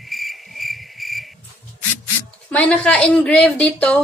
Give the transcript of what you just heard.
May naka-engrave dito.